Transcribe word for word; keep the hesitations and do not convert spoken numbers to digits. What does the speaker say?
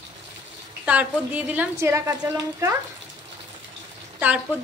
তারপর দিয়ে দিলাম চেরা কাঁচা লঙ্কা। তারপর।